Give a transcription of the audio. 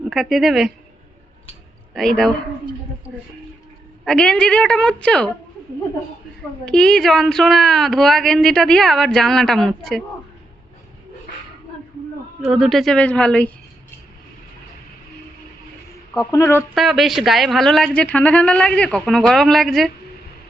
খাতিয়ে দেবে, তাই দাও। আর গেঞ্জি দিয়ে ওটা মুছছো? কি যন্ত্রণা, ধোয়া গেঞ্জিটা দিয়ে আবার জানলাটা মুছছে। রোদ উঠেছে বেশ ভালোই। কখনো রোদটা বেশ গায়ে ভালো লাগছে, ঠান্ডা ঠান্ডা লাগছে, কখনো গরম লাগছে।